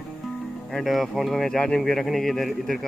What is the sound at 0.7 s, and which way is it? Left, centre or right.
Speech, centre.